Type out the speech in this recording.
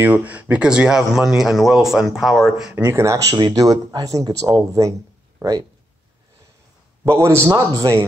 You because you have money and wealth and power and you can actually do it. I think it's all vain, right? But what is not vain